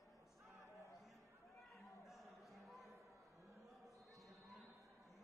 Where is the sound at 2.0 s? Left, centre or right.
Centre.